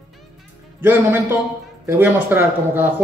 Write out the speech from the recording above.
Yo de momento te voy a mostrar cómo cada juego.